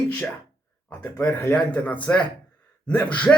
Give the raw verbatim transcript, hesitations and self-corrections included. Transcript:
А тепер гляньте на це. Невже